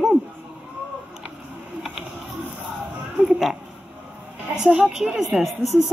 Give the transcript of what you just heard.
Boom. Look at that. So how cute is this? This is